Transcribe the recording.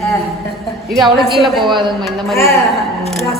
இது அவ்வளோ கீழே போகாதுங்கம்மா இந்த மாதிரி.